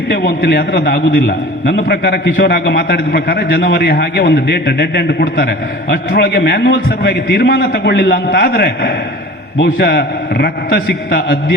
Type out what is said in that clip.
ಬಿಟ್ಟೆವು ಅಂತೇಳಿ ಆದ್ರೆ ಅದು ಆಗುದಿಲ್ಲ. ನನ್ನ ಪ್ರಕಾರ ಕಿಶೋರ್ ಆಗ ಮಾತಾಡಿದ ಪ್ರಕಾರ ಜನವರಿ ಹಾಗೆ ಒಂದು date dead end ಕೊಡ್ತಾರೆ. ಅಷ್ಟರೊಳಗೆ ಮ್ಯಾನ್ಯುವಲ್ ಸರ್ವೆಗೆ ತೀರ್ಮಾನ ತಗೊಳ್ಳಿಲ್ಲ ಅಂತ ಆದ್ರೆ ಬಹುಶಃ ರಕ್ತ ಸಿಕ್ತ.